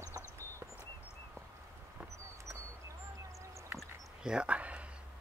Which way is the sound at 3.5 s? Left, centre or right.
Right.